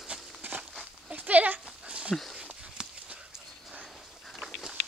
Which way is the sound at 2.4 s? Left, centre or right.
Right.